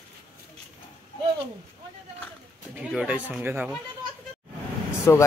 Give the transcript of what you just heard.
ভিডিওটাই সঙ্গে থাকো। সো।